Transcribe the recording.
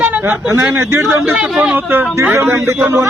नाही नाही, दीड दमडीचं कोण होतं? दीड दमडीचं कोण होतं?